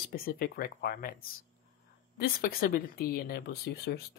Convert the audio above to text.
Specific requirements. This flexibility enables users